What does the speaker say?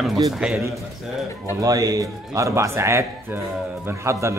المسرحية دي والله 4 ساعات بنحضر.